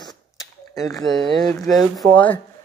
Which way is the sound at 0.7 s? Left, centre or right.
Centre.